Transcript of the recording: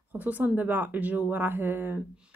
خصوصا دابا الجو راه.